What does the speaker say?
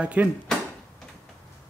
Back in.